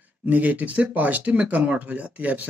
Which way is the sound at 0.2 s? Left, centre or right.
Right.